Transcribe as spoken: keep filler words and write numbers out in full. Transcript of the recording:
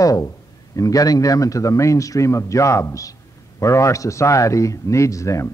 In getting them into the mainstream of jobs where our society needs them.